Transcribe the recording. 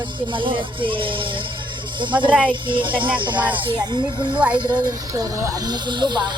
వచ్చి మళ్ళీ వచ్చి మదురైకి, కన్యాకుమారికి అన్ని గుళ్ళు 5 రోజులు టూరు, అన్ని గుళ్ళు బాగా.